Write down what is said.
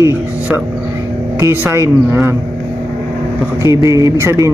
Sa key sign, ayan. Naka KB, ibig sabihin.